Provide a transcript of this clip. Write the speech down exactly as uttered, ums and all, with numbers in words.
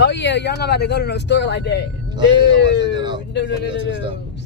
Oh yeah, y'all not about to go to no store like that. Oh, yeah, no, no, no, no, no, no.